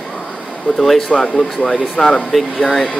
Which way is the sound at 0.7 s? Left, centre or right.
Left.